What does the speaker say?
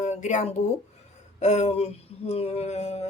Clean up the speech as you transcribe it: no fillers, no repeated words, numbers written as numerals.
ഗ്രാമ്പൂ,